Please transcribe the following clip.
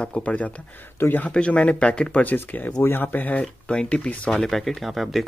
आपको पड़ जाता है। तो यहाँ पे जो मैंने पैकेट परचेज़ किया है वो यहाँ पे है 20 पीस वाले पैकेट, यहाँ पे आप देख।